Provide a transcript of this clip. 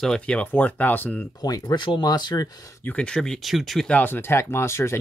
So if you have a 4,000 point ritual monster, you contribute two 2,000 attack monsters, and